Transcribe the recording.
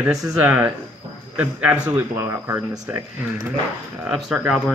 This is an absolute blowout card in this deck. Upstart Goblin.